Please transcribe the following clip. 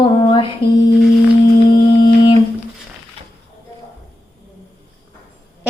Rahim.